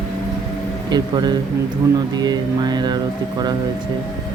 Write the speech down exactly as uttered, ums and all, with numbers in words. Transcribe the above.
এরপরে ধুনো দিয়ে মায়ের আরতি করা হয়েছে।